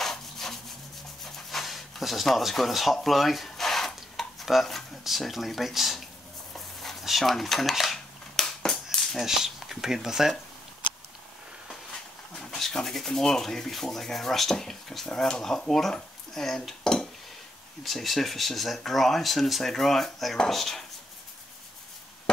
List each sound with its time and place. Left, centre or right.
0.0 s wood: centre
1.2 s pant: centre
2.5 s a sound: centre
4.5 s speech: centre
6.5 s dishes: centre
9.2 s speech: centre
12.4 s rub: centre
15.0 s speech: centre
17.8 s speech: centre
20.4 s rub: centre